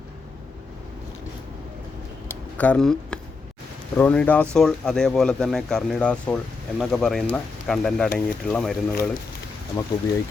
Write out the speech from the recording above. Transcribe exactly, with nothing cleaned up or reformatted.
കർ റോണിഡാസോൾ, അതേപോലെ തന്നെ കർണിഡാസോൾ എന്നൊക്കെ പറയുന്ന കണ്ടൻറ് അടങ്ങിയിട്ടുള്ള മരുന്നുകൾ നമുക്ക് ഉപയോഗിക്കാം.